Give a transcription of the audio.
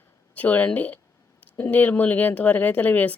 చూడండి, నీళ్ళు మునిగేంత వరకు అయితే ఇలా.